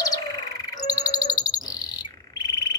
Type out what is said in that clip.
(no speech)